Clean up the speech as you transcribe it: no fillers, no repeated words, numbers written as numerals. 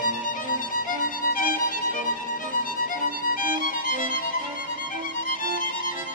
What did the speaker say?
(no speech)